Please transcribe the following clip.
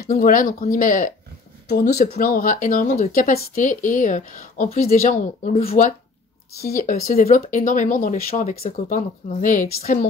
Donc voilà, donc on y met. Pour nous, ce poulain aura énormément de capacités et en plus déjà on le voit qui se développe énormément dans les champs avec ce copain, donc on en est extrêmement